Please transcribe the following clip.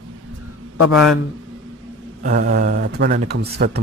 طبعا أتمنى أنكم استفدتم.